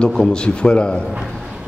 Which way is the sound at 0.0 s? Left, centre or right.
Centre.